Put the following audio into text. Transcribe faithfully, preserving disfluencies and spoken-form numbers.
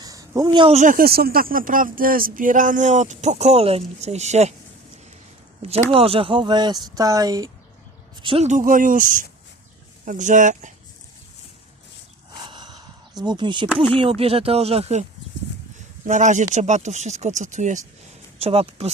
U mnie orzechy są tak naprawdę zbierane od pokoleń, w sensie drzewo orzechowe jest tutaj wciul długo już, także znów mi się później obierze te orzechy. Na razie trzeba to wszystko, co tu jest, trzeba po prostu.